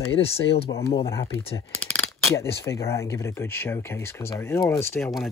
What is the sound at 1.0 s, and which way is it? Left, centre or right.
Speech, centre.